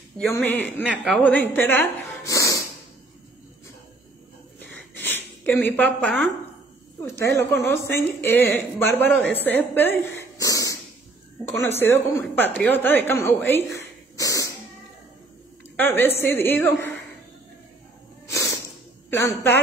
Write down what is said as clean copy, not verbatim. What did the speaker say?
Yo me acabo de enterar que mi papá, ustedes lo conocen, Bárbaro de Céspedes, conocido como el patriota de Camagüey, ha decidido plantar.